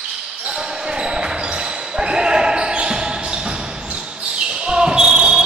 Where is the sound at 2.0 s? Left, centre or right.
Centre.